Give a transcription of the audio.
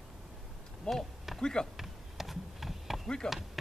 More. Quicker. Quicker.